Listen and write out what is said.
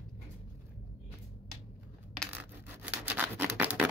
(no speech)